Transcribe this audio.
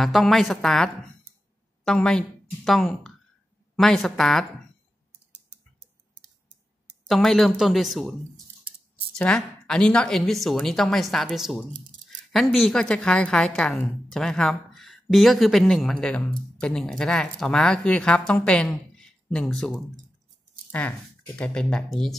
ต้องไม่ start ต้องไม่ start ต้องไม่เริ่มต้นด้วย0ใช่ไหมอันนี้ not end with 0อันนี้ต้องไม่ start ด้วย0งั้น b ก็จะคล้ายๆกันใช่ไหมครับ b ก็คือเป็น1เหมือนเดิมเป็น1ก็ได้ ต่อมาก็คือครับต้องเป็น1 0กลายเป็นแบบนี้